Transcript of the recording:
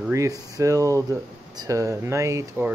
Refilled tonight or